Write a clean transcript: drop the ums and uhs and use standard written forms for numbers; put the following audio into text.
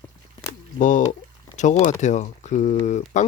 뭐 저거 같아요. 그 빵.